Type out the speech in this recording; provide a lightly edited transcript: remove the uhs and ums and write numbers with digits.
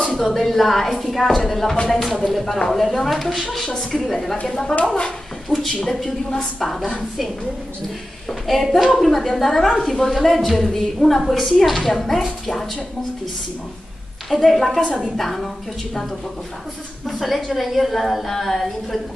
Proposito della efficacia e della potenza delle parole, Leonardo Sciascia scriveva che la parola uccide più di una spada. Sì. Però prima di andare avanti voglio leggervi una poesia che a me piace moltissimo ed è La casa di Tano, che ho citato poco fa. Posso leggere io?